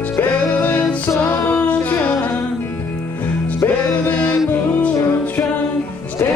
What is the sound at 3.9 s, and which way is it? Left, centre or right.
Music, left.